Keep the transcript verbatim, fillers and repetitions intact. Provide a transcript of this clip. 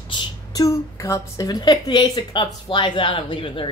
Two cups. If the Ace of Cups flies out, I'm leaving the